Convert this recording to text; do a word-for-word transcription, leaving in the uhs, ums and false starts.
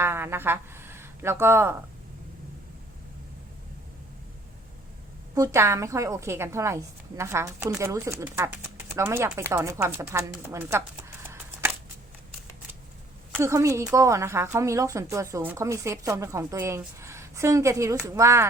นะคะ แล้วก็ พูดจาไม่ค่อยโอเคกันเท่าไหร่นะคะ คุณจะรู้สึกอึดอัด เราไม่อยากไปต่อในความสัมพันธ์เหมือนกับ คือเขามีอีโก้นะคะ เขามีโลกส่วนตัวสูง เขามี safe zone เป็นของตัวเอง ซึ่งเจทีรู้สึกว่า